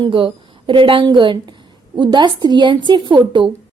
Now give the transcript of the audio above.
रणांगण, उदास स्त्रियांचे फोटो.